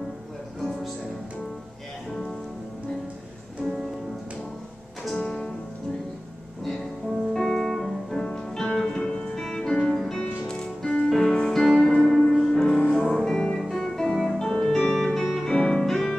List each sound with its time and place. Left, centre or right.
7.3 s music: centre
8.2 s music: centre
12.6 s music: left
13.1 s music: centre